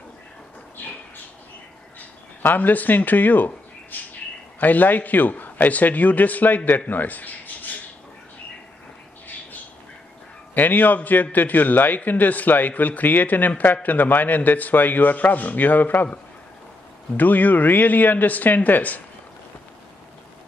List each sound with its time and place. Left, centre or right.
2.4 s a man's voice: left
6.9 s a sound: left
10.5 s a man's voice: left
17.2 s a man's voice: left